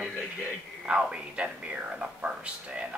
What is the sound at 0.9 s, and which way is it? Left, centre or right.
Speech, centre.